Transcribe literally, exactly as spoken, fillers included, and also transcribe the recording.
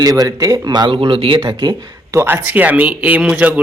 ডেলিভারিতে মালগুলো দিয়ে থাকি। তো আজকে আমি এই মোজাগুলো।